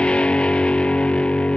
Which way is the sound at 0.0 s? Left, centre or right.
Left.